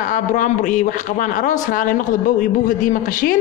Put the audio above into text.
Buraanbur iyo wax qabaan aroos, raali noqda, bow iyo bow haddii maqashiin.